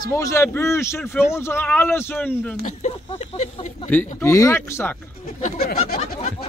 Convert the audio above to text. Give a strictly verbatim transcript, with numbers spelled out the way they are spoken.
Muss er büßen für unsere alle Sünden. Wie, Du wie? Drecksack.